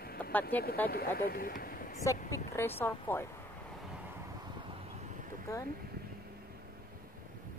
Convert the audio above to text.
Tepatnya kita ada di Sepik Reservoir. Itu kan.